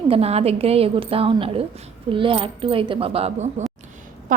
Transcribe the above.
ఇంకా నా దగ్గరే ఎగురుతూ ఉన్నాడు. ఫుల్ యాక్టివ్ అయితే మా బాబు.